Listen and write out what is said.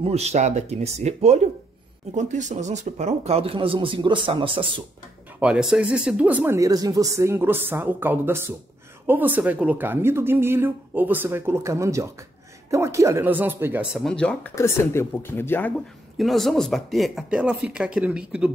Murchada aqui nesse repolho. Enquanto isso, nós vamos preparar o caldo que nós vamos engrossar nossa sopa. Olha, só existem duas maneiras em você engrossar o caldo da sopa. Ou você vai colocar amido de milho, ou você vai colocar mandioca. Então aqui, olha, nós vamos pegar essa mandioca, acrescentei um pouquinho de água e nós vamos bater até ela ficar aquele líquido.